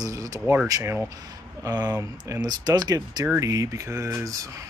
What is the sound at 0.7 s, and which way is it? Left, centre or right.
Speech, right.